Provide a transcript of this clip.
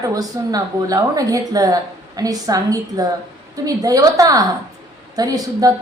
वसूंना बोलावून घेतलं आणि सांगितलं, तुम्ही दैवता आहात, तरी सुद्धा.